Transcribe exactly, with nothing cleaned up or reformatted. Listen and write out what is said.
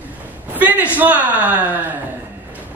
Finish line!